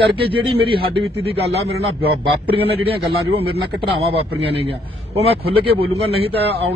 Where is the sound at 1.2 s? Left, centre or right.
Right.